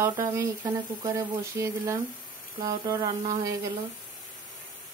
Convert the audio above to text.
পোলাওটা আমি এখানে কুকারে বসিয়ে দিলাম, পোলাওটাও রান্না হয়ে গেল।